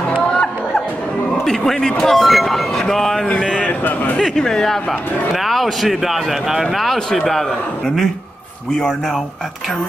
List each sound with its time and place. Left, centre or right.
0.3 s music: centre
1.4 s speech: centre
3.3 s a man's voice: left
3.8 s speech: left
4.2 s speech: centre